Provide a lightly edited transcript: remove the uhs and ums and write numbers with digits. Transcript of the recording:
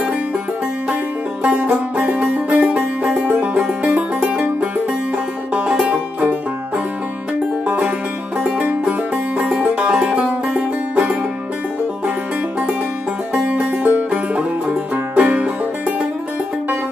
(no speech)